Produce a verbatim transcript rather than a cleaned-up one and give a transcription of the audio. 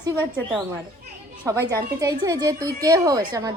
বাচ্চা তো আমার। সবাই জানতে চাইছে যে তুই কে হোস আমার।